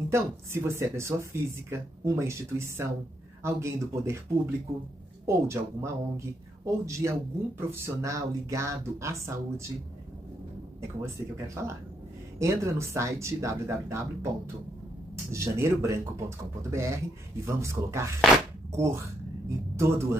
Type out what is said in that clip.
Então, se você é pessoa física, uma instituição, alguém do poder público, ou de alguma ONG, ou de algum profissional ligado à saúde, é com você que eu quero falar. Entra no site www.janeirobranco.com.br e vamos colocar cor em todo o